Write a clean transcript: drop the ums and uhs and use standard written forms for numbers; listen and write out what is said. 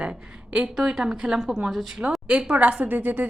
এই তো এটা আমি খেলাম, খুব মজা ছিল। এরপর রাস্তা দিয়ে যেতে।